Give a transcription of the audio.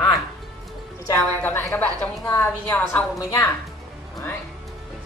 Rồi, xin chào và hẹn gặp lại các bạn trong những video sau của mình nhá. Đấy.